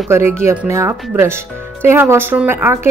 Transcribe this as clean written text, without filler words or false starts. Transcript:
करेगी अपने आप ब्रश। तो यहाँ वॉशरूम में आके।